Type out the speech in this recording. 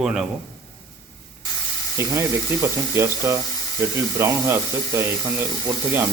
করে নেব। এখানে দেখতেই পাচ্ছেন পেঁয়াজটা লিটল ব্রাউন হয়ে আসছে, তাই এখানে উপর থেকে আমি।